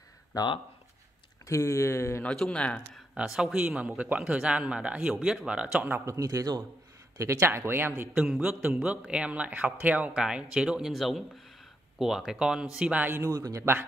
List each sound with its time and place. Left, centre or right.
1.4 s speech: left
2.2 s speech: centre
3.3 s a man's voice: centre
3.5 s speech: centre
5.9 s a man's voice: right
7.2 s speech: right
8.1 s speech: centre
13.2 s a man's voice: right